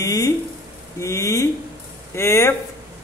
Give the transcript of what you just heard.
E F.